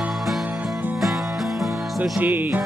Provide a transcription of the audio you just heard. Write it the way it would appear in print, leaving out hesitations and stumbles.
So she